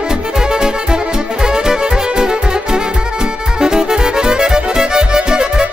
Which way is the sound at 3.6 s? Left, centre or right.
Centre.